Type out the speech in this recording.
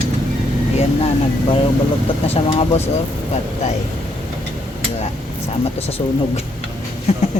Yan na, nagbaluktot na siya mga boss, oh. Patay. Wala. Sama to sa sunog.